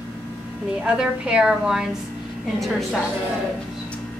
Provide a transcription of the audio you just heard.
And the other pair of lines intersect.